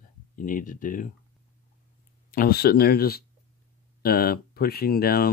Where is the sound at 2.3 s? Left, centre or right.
Left.